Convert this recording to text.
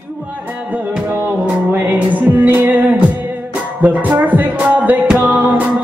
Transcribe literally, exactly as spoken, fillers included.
You are ever always near. The perfect love that comes.